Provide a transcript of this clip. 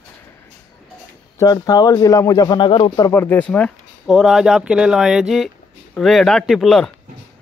चरथावल, जिला मुजफ्फरनगर, उत्तर प्रदेश में। और आज आपके लिए लाए हैं जी रेडा टिपलर।